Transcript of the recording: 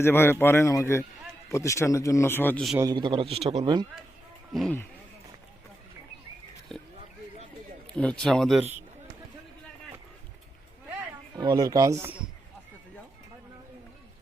যেভাবে পারেন আমাকে প্রতিষ্ঠানের জন্য সাহায্য সহযোগিতা করার চেষ্টা করবেন। এই হচ্ছে আমাদের ওয়ালের কাজ।